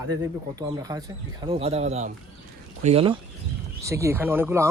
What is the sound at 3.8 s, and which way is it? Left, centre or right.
Speech, centre.